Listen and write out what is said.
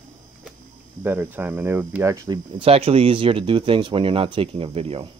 Better time, and it would be actually, it's actually easier to do things when you're not taking a video.